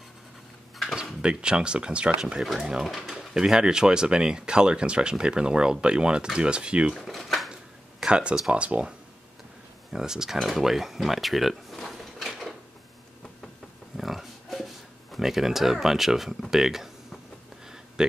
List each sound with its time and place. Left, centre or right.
1.2 s speech: centre
7.0 s typewriter: centre
8.0 s speech: centre
9.9 s speech: centre
13.9 s a sound: centre